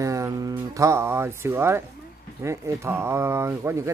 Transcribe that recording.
Thợ sửa đấy. Thợ có những cái.